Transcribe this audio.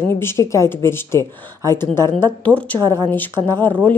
Бишкекке айтып беришти. Айтымдарында, торт чыгарган ишканага ролик.